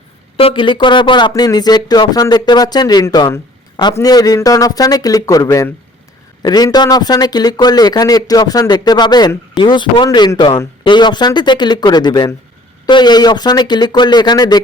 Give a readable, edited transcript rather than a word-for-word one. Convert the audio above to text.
তো ক্লিক করার পর আপনি নিচে একটি অপশান দেখতে পাচ্ছেন রিংটোন। আপনি এই রিংটোন অপশানে ক্লিক করবেন। রিংটোন অপশানে ক্লিক করলে এখানে একটি অপশান দেখতে পাবেন use phone ringtone, এই অপশানটিতে ক্লিক করে দিবেন। তো এই অপশানে ক্লিক করলে এখানে।